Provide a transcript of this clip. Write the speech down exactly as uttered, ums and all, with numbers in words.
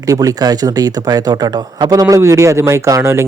അടിപൊളി കായ്ച്ചു ഈത്തപ്പഴത്തോട്ടോ. അപ്പോൾ നമ്മൾ വീഡിയോ ആദ്യമായി കാണുമല്ലെങ്കിൽ.